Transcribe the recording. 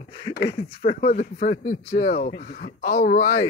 It's Fairweather Friend and Chill. All right.